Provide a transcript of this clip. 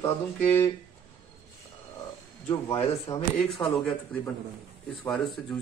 बता दूं कि जो वायरस है, हमें एक साल हो गया तकरीबन इस वायरस से जूझ।